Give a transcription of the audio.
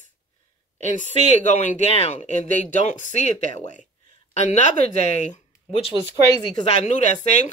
and see it going down, and they don't see it that way. Another day, which was crazy because I knew that same